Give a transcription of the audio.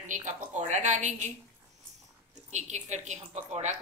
अंडे का पकौड़ा डालेंगे। तो एक एक करके हम पकौड़ा।